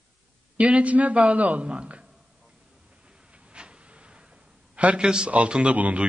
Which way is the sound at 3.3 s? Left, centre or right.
Centre.